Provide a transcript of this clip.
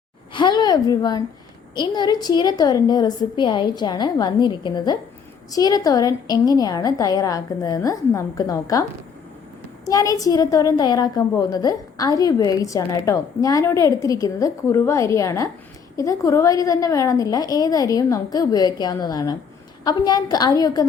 Hello everyone, ഇന്നൊരു ചീരത്തോരന്റെ recipe ആയിട്ടാണ് വന്നിരിക്കുന്നത്. ചീരത്തോരൻ എങ്ങനെയാണ് തയ്യാറാക്കുന്നതെന്ന് നമുക്ക് നോക്കാം. ഞാൻ ഈ ചീരത്തോരൻ തയ്യാറാക്കാൻ പോകുന്നത് അരി ഉപയോഗിച്ചാണ് കേട്ടോ. ഞാനിവിടെ എടുത്തിരിക്കുന്നത് കുറുവ അരിയാണ്. ഇത് കുറുവ അരി തന്നെ വേണമെന്നില്ല, ഏത് അരിയും നമുക്ക് ഉപയോഗിക്കാവുന്നതാണ്. അപ്പം ഞാൻ അരിയൊക്കെ